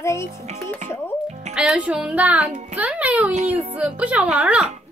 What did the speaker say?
在一起踢球。哎呀，熊大，真没有意思，不想玩了。